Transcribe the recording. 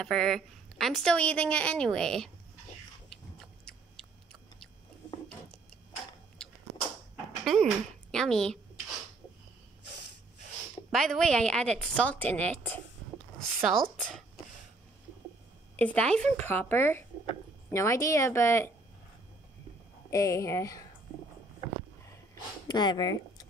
Whatever. I'm still eating it anyway. Mmm, yummy. By the way, I added salt in it. Salt? Is that even proper? No idea, but hey, whatever.